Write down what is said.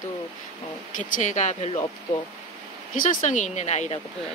또 개체가 별로 없고 희소성이 있는 아이라고 보여요.